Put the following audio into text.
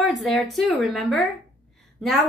There too, remember? Now.